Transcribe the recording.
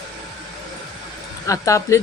आता आपले.